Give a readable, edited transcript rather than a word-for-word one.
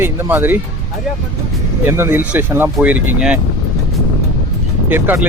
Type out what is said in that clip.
இந்த மாதிரி எந்தெந்த ஹில் ஸ்டேஷன்லாம் போயிருக்கீங்க, ஏற்காட்டில்.